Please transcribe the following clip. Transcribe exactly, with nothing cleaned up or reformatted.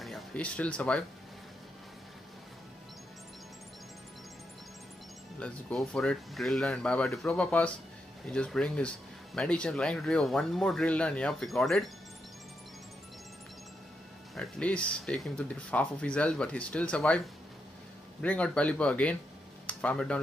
And yeah, he still survived. Let's go for it. Drill down and bye bye to Probopass. He just bring his Medicham trying to do one more drill down. Yep, we got it. At least take him to the half of his health, but he still survived. Bring out Pelipper again. Farm it down.